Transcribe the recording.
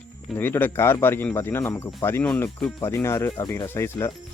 இந்த வீட்டோட car parking பார்த்திங்கன்னா நமக்கு 11க்கு 16 அப்படிங்கிற சைஸில்.